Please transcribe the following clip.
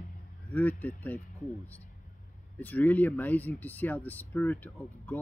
hurt that they've caused. It's really amazing to see how the Spirit of God